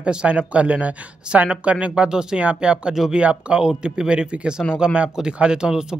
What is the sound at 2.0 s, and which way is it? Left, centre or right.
Speech, centre.